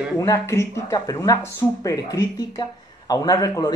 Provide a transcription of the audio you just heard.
Una crítica, pero una super crítica a una recolorida.